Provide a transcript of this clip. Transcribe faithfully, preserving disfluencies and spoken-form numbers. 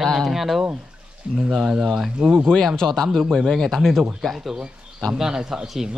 Anh nhà Nga đâu. Rồi rồi. Ui, cuối em cho tắm từ lúc mười mấy ngày tắm liên tục rồi kệ. Liên tục. Tắm. Ra này sợ chìm.